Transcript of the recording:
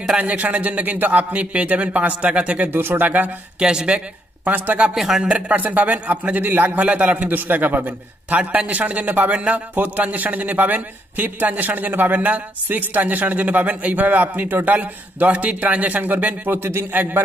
ট্রানজ্যাকশনের জন্য কিন্তু আপনি পেয়ে যাবেন 5 টাকা থেকে 200 টাকা ক্যাশব্যাক। 5 টাকা আপনি 100% পাবেন, আপনার যদি লাখ ভালো হয় তাহলে আপনি 200 টাকা পাবেন। থার্ড ট্রানজ্যাকশনের জন্য পাবেন না, ফোর্থ ট্রানজ্যাকশনের জন্য পাবেন, ফিফথ ট্রানজ্যাকশনের জন্য পাবেন না, সিক্স ট্রানজ্যাকশনের জন্য পাবেন। এইভাবে আপনি টোটাল 10টি ট্রানজ্যাকশন করবেন, প্রতিদিন একবার।